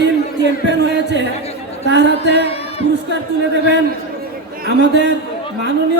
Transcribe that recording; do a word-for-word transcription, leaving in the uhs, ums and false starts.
Team champion হয়েছে, তার হাতে পুরস্কার তুলে দেবেন আমাদের মাননীয়।